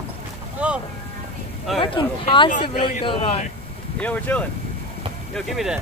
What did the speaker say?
Oh. What can possibly go wrong? Yeah, we're chilling. Yo, give me that.